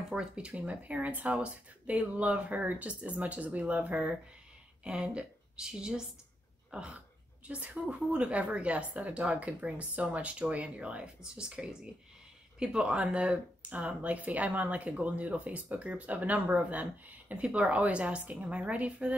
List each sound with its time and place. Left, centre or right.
0.1 s speech: centre
0.6 s a woman's voice: right